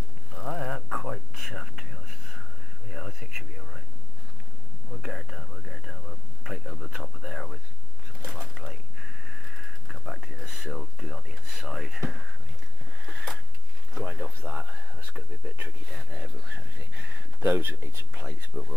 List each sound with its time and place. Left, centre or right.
0.3 s whispering: centre
2.9 s speech: centre
5.0 s speech: centre
13.9 s speech: centre
15.9 s speech: centre
16.5 s speech: right
17.7 s speech: right
18.2 s speech: centre